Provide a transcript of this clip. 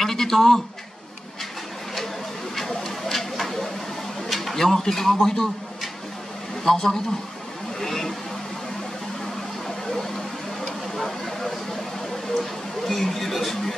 Elit itu. Yang waktu itu roboh itu. Longsor itu. Tinggi dari sini.